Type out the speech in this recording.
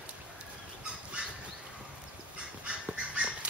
(no speech)